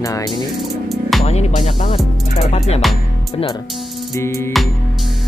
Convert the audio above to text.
Nah, ini nih, soalnya ini banyak banget spare partnya, Bang. Bener. Di.